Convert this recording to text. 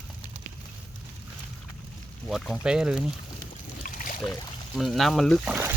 วอดของเต้เลยนี่ แต่มันน้ำมันลึก